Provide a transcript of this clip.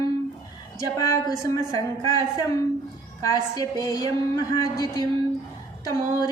జపాకుసుమ సంకాశం కాశ్యపేయం మహాద్యుతిం. తమో.